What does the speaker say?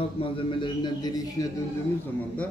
Malzemelerinden deri işine döndüğümüz zaman da.